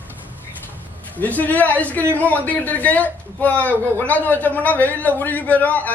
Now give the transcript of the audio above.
விசிறி ஐஸ்கிரீமும் வந்துக்கிட்டு இருக்கு. இப்போ கொண்டாந்து வச்சோம்னா வெயிலில் உருகி போயிடும்.